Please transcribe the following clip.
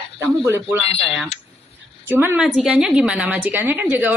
Kamu boleh pulang, sayang. Cuman majikannya gimana? Majikannya kan jaga.